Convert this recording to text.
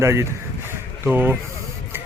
અંદાજિત. તો.